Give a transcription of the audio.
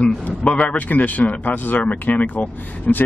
In above average condition, and it passes our mechanical and safety.